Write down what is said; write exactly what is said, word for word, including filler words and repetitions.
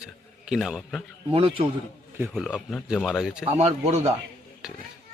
আচ্ছা, কি নাম আপনার? মনোজ চৌধুরী। কে হলো আপনার যে মারা গেছে? আমার বড়দা। ঠিক আছে।